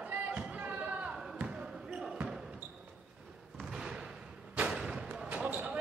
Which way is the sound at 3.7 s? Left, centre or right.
Centre.